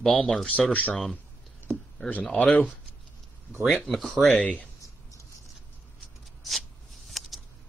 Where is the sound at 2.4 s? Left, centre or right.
Left.